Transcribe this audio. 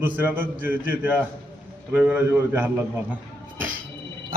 दुसऱ्यांदा जे जे त्या रविराजवरती हल्ला झाला.